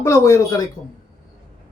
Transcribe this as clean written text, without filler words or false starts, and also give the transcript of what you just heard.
சம்பள உயர்வு கிடைக்கும்.